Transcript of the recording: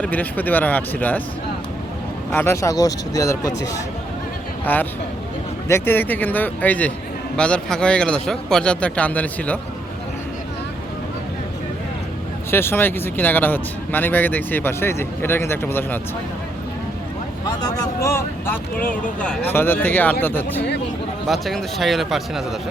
বৃহস্পতিবার হাট ছিল আজ 28 আগস্ট 2025। আর দেখতে দেখতে কিন্তু এই যে বাজার ফাঁকা হয়ে গেল দর্শক, পর্যাপ্ত একটা আমদানি ছিল। শেষ সময় কিছু কেনাকাটা হচ্ছে। মানিক ভাইকে দেখছি এই পাশে, এই যে এটা কিন্তু একটা বোঝাশোনা হচ্ছে। 6 থেকে 8 দাঁত হচ্ছে, বাচ্চা কিন্তু সাইকেলে পারছে না দর্শক।